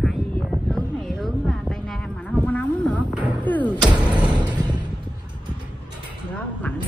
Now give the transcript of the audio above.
Tại vì hướng này hướng Tây Nam mà nó không có nóng nữa. Gió mạnh.